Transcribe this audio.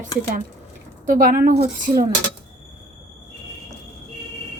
আসছিলাম, তো বানানো হচ্ছিল না।